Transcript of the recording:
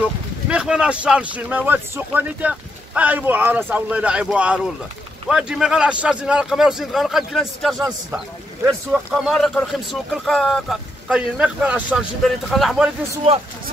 Mi xef ɣa nɛeccar neccin, ma wa d ssuq wanita? Ɛib u ɛar, a ṣaḥbi, wellah ila ɛib u ɛar, wellah. Wa ǧi mi ɣa nɛeccar zi nhar qa ma usin-d ɣa nqad kra n sskar jan ṣṣdeɛ. Ɣir ssuq qa marra qa rxim ssuq qa mi xef ɣa nɛeccar neccin, danita qa llaḥ walidin ṣwa.